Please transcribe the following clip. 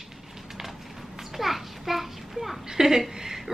Splash, splash, splash.